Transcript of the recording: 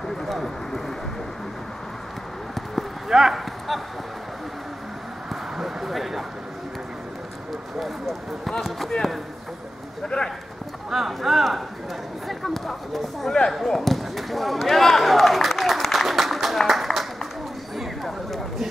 Я! Наша смена. Забирай. Право, право. Гулять, Ром.